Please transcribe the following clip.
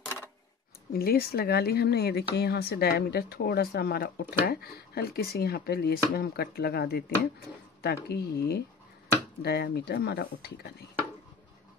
Less लगा ली हमने। ये देखिए यहाँ से डायामीटर थोड़ा सा हमारा उठ रहा है, हल्की सी यहाँ पे लेस में हम कट लगा देते हैं ताकि ये डायामीटर हमारा उठेगा नहीं।